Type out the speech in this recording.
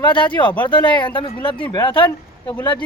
વાત સાચી, વાપરતો નહીં. અને તમે ગુલાબજી ભેળા થો ને તો ગુલાબજી.